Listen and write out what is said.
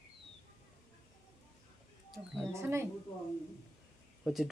তো কি আছে নাই? হচ্ছে।